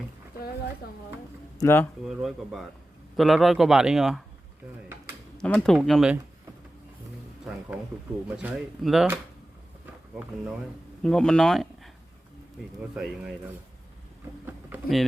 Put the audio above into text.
ตัวละ100 200 เหรอ ตัว100กว่าบาท ตัวละ100กว่าบาทเองเหรอ ใช่ แล้วมันถูกยังเลย สั่งของถูกๆมาใช้ เหรอ งบมันน้อย งบมันน้อย นี่เขาใส่ยังไงแล้วล่ะ นี่